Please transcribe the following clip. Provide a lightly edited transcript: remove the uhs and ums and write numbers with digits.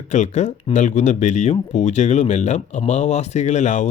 പിതൃക്കൾക്ക് നൽകുന്ന ബലിയും പൂജകളുമെല്ലാം അമാവാസികളിലാവുന്ന.